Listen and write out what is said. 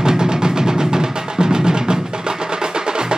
(no speech)